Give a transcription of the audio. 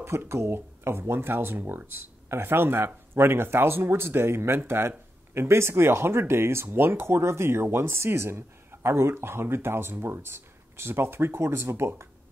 Output goal of 1,000 words. And I found that writing 1,000 words a day meant that in basically 100 days, one quarter of the year, one season, I wrote 100,000 words, which is about three-quarters of a book.